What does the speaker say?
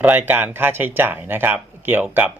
รายการค่าใช้จ่ายนะครับ เกี่ยวกับ